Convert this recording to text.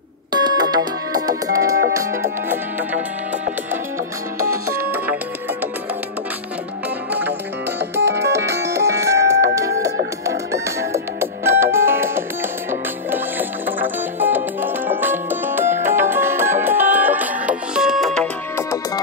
(no speech)